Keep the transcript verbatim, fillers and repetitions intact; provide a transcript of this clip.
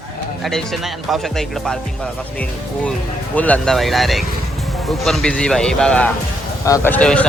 काय टेन्शन नाही. आणि पाहू शकता इकडे पार्किंग बघा कसली फुल फुल धंदा भाई, डायरेक्ट खूप पण बिझी भाई. बघा, कष्ट.